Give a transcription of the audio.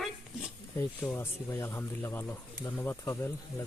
এই তো আছি ভাই, আলহামদুলিল্লাহ ভালো। ধন্যবাদ পাবেল।